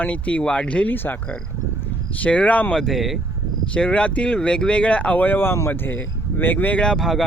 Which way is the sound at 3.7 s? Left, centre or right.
Centre.